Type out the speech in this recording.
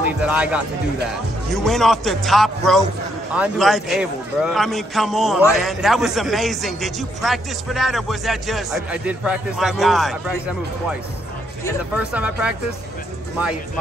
Believe that I got to do that. You went off the top rope. Onto a table, bro. I mean, come on, What? Man. That was amazing. Did you practice for that, or was that just... I did practice that move. My God. I practiced that move twice. And the first time I practiced, my